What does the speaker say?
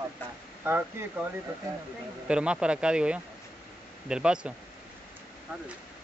Aquí, cabalito, tiene. Pero más para acá, digo yo. Del vaso.